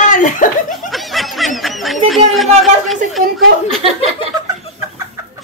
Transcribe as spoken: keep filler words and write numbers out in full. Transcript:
Biglang lumabas yung sipon ko.